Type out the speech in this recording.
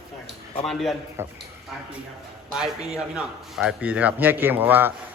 ประมาณเดือน ครับ ปลายปีครับ ปลายปีครับพี่น้อง ปลายปีนะครับเฮียเกมบอกว่า